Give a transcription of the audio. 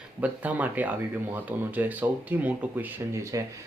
બધા માટે આ વિડીયો મહત્ત્વનો છે. સૌથી મોટો ક્વેશ્ચન જે છે.